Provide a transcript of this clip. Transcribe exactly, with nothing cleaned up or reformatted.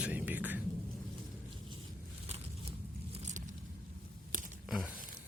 Цей бік. О.